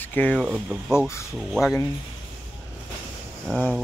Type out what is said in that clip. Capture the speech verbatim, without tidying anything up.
Scale of the Volkswagen. Uh,